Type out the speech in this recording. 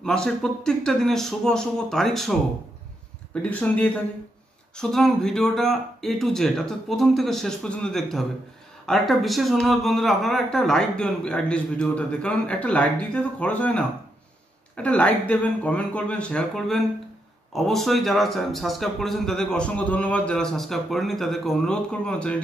মাসের প্রত্যেকটা দিনের শুভ অশুভ তারিখ সহ প্রেডিকশন দিয়ে থাকি। সুতরাং ভিডিওটা A to Z অর্থাৎ প্রথম থেকে শেষ পর্যন্ত দেখতে হবে। আর একটা বিশেষ অনুরোধ বন্ধুরা, আপনারা একটা লাইক দেবেন অ্যাটলিস্ট ভিডিওটাতে, কারণ একটা লাইক দিতে তো খরচ হয় না। একটা লাইক দেবেন, কমেন্ট করবেন, শেয়ার করবেন। অবশ্যই যারা সাবস্ক্রাইব করেছেন তাদেরকে অসংখ্য ধন্যবাদ, যারা সাবস্ক্রাইব করেননি তাদেরকে অনুরোধ করবো আমার চ্যানেলটি।